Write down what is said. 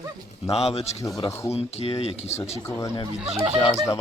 Навички, обрахунки, якісь очікування від життя.